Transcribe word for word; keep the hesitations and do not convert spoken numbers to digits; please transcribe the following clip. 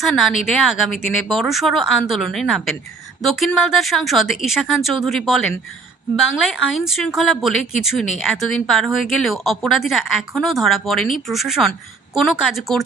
না নিলে আগামী দিনে বড়সড় আন্দোলনে নামবেন। দক্ষিণ মালদার সাংসদ ঈশা খান চৌধুরী বলেন, বাংলায় আইন শৃঙ্খলা বলে কিছুই নেই। এতদিন পার হয়ে গেলেও অপরাধীরা এখনও ধরা পড়েনি। প্রশাসন কোনো কাজ করছে।